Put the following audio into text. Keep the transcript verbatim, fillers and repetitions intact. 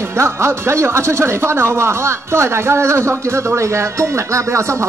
唔得，啊唔緊要，阿出出嚟翻啦，好嘛？好啊。都係大家咧都想見得到你嘅功力咧比較深厚。